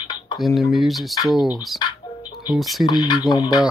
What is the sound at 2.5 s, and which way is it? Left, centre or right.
Speech, centre.